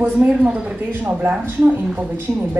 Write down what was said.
Bo zmerno do pretežno oblačno in po večini.